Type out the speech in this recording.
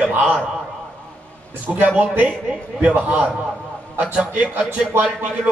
व्यवहार। इसको क्या बोलते हैं? व्यवहार। अच्छा, एक अच्छे क्वालिटी के लोग।